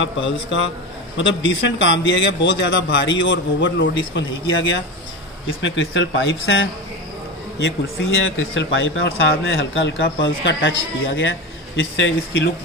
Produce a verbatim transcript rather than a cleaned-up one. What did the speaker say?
Pearls का मतलब decent काम दिया गया, बहुत ज़्यादा भारी और ओवरलोड इसको नहीं किया गया। इसमें क्रिस्टल पाइप्स हैं, ये कुल्फ़ी है, क्रिस्टल पाइप है और साथ में हल्का हल्का पर्ल्स का टच किया गया है, जिससे इसकी लुक।